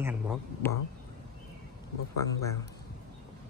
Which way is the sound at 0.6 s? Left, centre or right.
Centre.